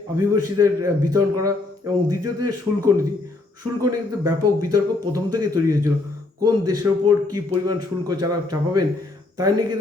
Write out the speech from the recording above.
অভিবাসীদের বিতরণ করা এবং দ্বিতীয়ত শুল্ক নীতি। শুল্ক নিয়ে কিন্তু ব্যাপক বিতর্ক প্রথম থেকেই তৈরি হয়েছিল, কোন দেশের ওপর কী পরিমাণ শুল্ক চাপাবেন তাই নিয়ে।